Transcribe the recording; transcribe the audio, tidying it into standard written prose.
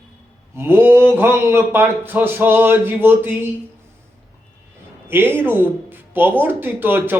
মোঘং পার্থ সজীবতী। এইরূপ প্রবর্তিত।